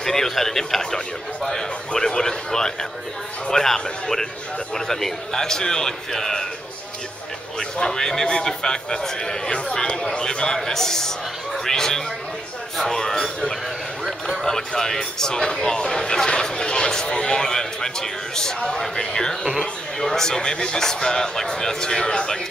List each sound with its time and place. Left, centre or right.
0.0 s a man's voice: centre
1.9 s a man's voice: centre
7.7 s a man's voice: centre